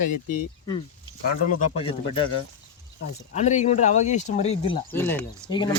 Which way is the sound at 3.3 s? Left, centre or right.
Left.